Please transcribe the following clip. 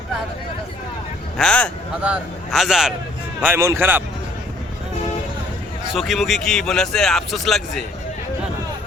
হ্যাঁ, হাজার। ভাই মন খারাপ, চোখি মুখি কি মনে হচ্ছে আফসোস লাগছে?